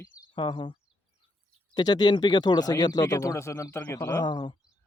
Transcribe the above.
हां हां त्याच्यात NPK थोडंसं घेतलं होतं. NPK थोडंसं नंतर घेतलं. हां हां.